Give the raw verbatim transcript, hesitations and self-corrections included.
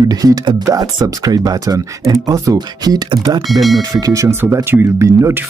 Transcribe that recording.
Hit that subscribe button and also hit that bell notification so that you will be notified.